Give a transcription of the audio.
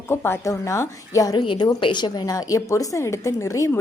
பார்த்தோம்னா யாரும் எதுவும் பேச வேணாம், என் புருஷன் எடுத்த நிறைய.